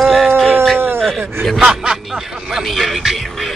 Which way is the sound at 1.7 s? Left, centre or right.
Centre.